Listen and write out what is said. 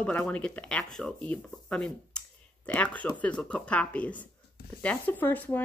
But I want to get the actual ebook. I mean, the actual physical copies. But that's the first one.